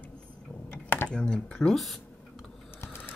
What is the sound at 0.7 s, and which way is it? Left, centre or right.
Computer keyboard, left.